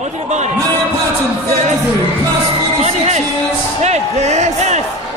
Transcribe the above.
Male pattern, third degree, plus 46 years. Head. Yes. Yes.